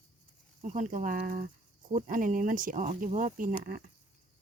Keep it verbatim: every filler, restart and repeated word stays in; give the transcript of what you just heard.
บางคนก็ว่าขุดอันนี้มันสิออกอยู่บ่ปีหน้า